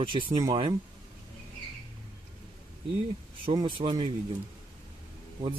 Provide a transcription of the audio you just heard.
Короче, снимаем. И что мы с вами видим? Вот.